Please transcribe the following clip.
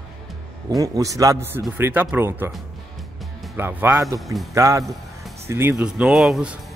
Esse lado do freio tá pronto, ó. Lavado, pintado, cilindros novos.